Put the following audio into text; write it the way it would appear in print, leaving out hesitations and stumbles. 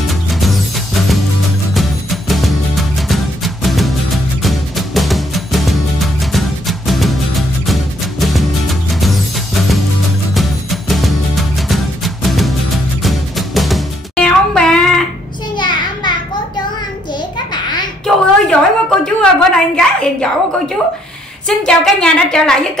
Ông bà. Xin chào ông bà, cô chú, anh chị, các bạn. Trời ơi giỏi quá cô chú ơi, bữa nay con gái hiền giỏi quá cô chú. Xin chào cả nhà đã trở lại với